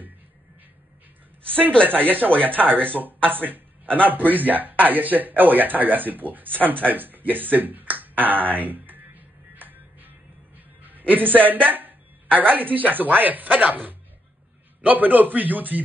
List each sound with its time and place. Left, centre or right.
1.4 s a woman's voice: right
8.2 s music: right
11.6 s speech: right